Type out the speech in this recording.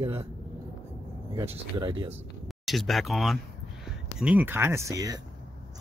I got you some good ideas. She's back on, and you can kind of see it.